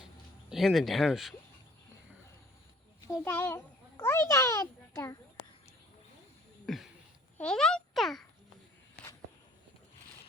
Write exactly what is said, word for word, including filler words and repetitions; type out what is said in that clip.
এখানে ঢেঁড়স। এটা কই যায় একটা? এটা একটা।